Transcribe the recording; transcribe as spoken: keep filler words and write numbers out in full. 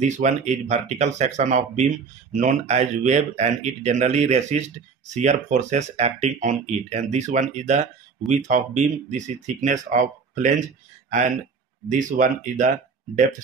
This one is vertical section of beam known as web, and it generally resists shear forces acting on it. And this one is the width of beam, this is thickness of flange, and this one is the depth.